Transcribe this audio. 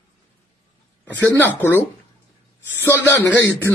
Parce que na kolon soldat naxee yiti.